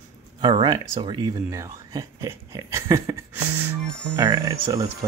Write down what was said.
Alright, so we're even now. Alright, so let's play.